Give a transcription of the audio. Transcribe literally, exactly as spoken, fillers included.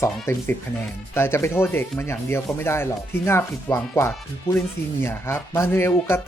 สอง เต็ม สิบ คะแนน แต่จะไปโทษเด็กมันอย่างเดียวก็ไม่ได้หรอก ที่น่าผิดหวังกว่าคือผู้เล่น senior ครับ มานูเอล อูกา